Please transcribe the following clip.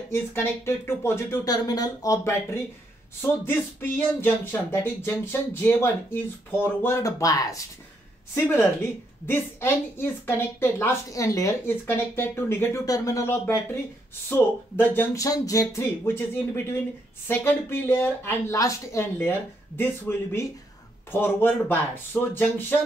Is connected to positive terminal of battery. So this PN junction, that is junction J1, is forward biased. Similarly, this N is connected, last N layer is connected to negative terminal of battery. So the junction J3, which is in between second P layer and last N layer, this will be forward biased. So junction